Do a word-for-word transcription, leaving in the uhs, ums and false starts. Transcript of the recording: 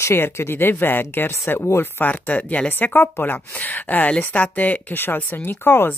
Cerchio di Dave Eggers, Wolfheart di Alessia Coppola, eh, L'estate che sciolse ogni cosa.